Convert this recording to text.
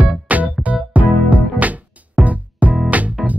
(no speech)